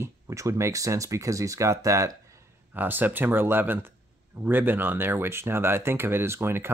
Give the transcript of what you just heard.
which would make sense because he's got that September 11th ribbon on there, which now that I think of it is going to come.